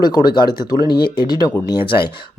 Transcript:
করে গাড়িতে তুলে নিয়ে এডিনগর নিয়ে যায়।